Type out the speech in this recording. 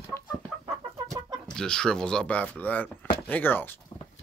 Just shrivels up after that. Hey, girls.